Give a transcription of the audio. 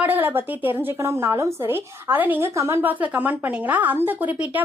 வழிபாடுகளை பற்றி தெரிஞ்சுக்கணும்னாலும் சரி, அதை நீங்கள் கமெண்ட் பாக்ஸில் கமெண்ட் பண்ணீங்கன்னா அந்த குறிப்பிட்ட